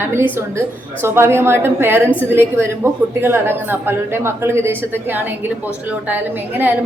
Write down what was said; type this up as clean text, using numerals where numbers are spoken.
Families ഉണ്ട്. സ്വാഭാവികമായിട്ടും parents ഇതിലേക്ക് വരുമ്പോൾ കുട്ടികളടങ്ങുന്ന പലരുടെയും മക്കൾ വിദേശത്തൊക്കെ ആണെങ്കിലും പോസ്റ്റലോട്ടായാലും എങ്ങനെയായാലും.